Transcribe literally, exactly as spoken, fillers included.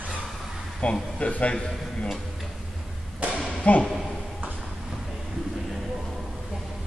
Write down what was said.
Come on, bit of faith. You got it. Come on.